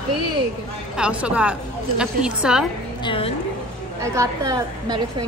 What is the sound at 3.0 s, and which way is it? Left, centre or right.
Speech, centre.